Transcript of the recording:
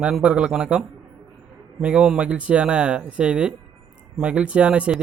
நண்பர்களுக்கு வணக்கம். மிகவும் மகிழ்ச்சியான செய்தி.